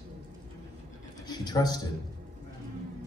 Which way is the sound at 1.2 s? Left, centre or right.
Centre.